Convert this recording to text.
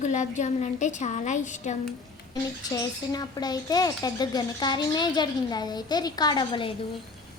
గులాబ్ జాములు అంటే చాలా ఇష్టం. నేను చేసినప్పుడైతే పెద్ద ఘనకార్యమే జరిగింది, అదైతే రికార్డ్ అవ్వలేదు.